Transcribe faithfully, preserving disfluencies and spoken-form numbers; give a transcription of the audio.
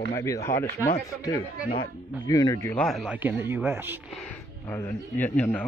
Might be the hottest month too, not June or July like in the U S or the, you know.